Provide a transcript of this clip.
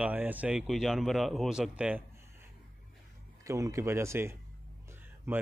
ऐसा ही कोई जानवर हो सकता है कि उनकी वजह से।